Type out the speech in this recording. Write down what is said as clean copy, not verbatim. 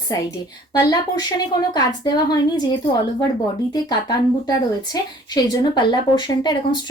সাইডে। পাল্লা পোর্শনে কোনো কাজ দেওয়া হয়নি, যেহেতু অল ওভার বডিতে কাতান বুটা রয়েছে, সেই জন্য পাল্লা পোর্শনটা এরকম।